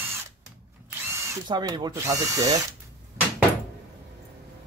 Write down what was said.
14mm 볼트 5개.